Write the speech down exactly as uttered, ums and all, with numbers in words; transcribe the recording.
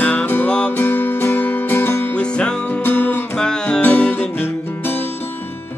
I'm in love with somebody new.